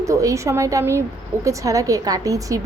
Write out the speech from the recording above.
তো এই সময়টা আমি ওকে ছাড়া কাটিয়েছি।